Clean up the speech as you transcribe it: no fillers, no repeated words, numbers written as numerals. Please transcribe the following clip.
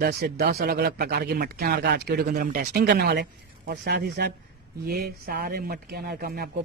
10 से 10 अलग अलग प्रकार के मटके अनार का आज के वीडियो के अंदर हम टेस्टिंग करने वाले हैं। और साथ ही साथ ये सारे मटके अनार का मैं आपको।